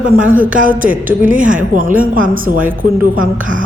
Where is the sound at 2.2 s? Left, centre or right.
Right.